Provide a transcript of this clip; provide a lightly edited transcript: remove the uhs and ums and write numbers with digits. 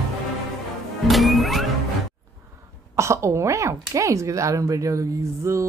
Oh, wow, okay, so kita aron video.